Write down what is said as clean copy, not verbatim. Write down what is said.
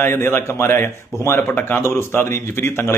നേതാക്കന്മാരായ ബഹുമാനപ്പെട്ട കാന്തപുരം ഉസ്താദിനെയും ജിഫ്രി തങ്ങളെ.